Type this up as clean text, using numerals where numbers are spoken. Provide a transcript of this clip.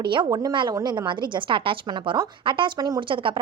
ஒன்று மேலே ஒன்று இந்த மாதிரி ஜஸ்ட் அட்டாச் பண்ண போகிறோம். அட்டாச் பண்ணி முடிச்சதுக்கப்புறம்.